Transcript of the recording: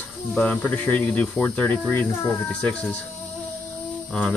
But I'm pretty sure you can do 433s and 456s on.